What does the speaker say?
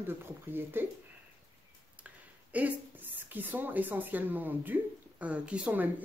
De propriétés et qui sont essentiellement dues, qui sont même